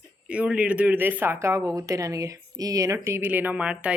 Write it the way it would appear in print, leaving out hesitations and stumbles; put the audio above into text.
ಇವಳು ಹಿಡ್ದು ಹಿಡ್ದೆ ಸಾಕಾಗೋಗುತ್ತೆ ನನಗೆ. ಈಗ ಏನೋ ಟಿವಿಲಿ ಏನೋ ಮಾಡ್ತಾ.